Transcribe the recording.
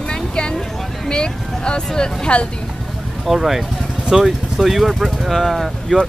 Can make us healthy. All right. So you are.